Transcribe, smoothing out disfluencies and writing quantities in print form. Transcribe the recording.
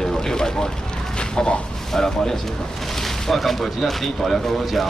600块，好不好？来啦，看你先看，我干贝真正甜大粒，阁好食。